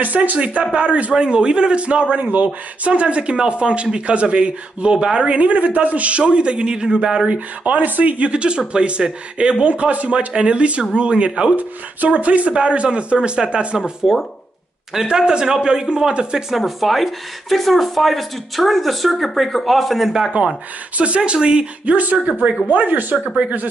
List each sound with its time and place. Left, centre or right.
0.0 s speech: right
1.1 s speech: right
5.3 s speech: right; by 7.2 s centre
7.2 s speech: right
11.5 s speech: right
14.0 s speech: centre
15.0 s speech: centre
16.4 s speech: centre
20.1 s speech: centre
21.2 s speech: right
21.9 s speech: right